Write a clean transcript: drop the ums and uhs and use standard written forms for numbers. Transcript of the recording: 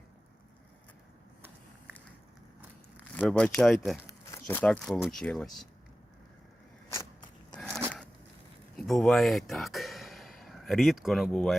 Вибачайте, що так вийшло. Буває і так. Рідко, но буває.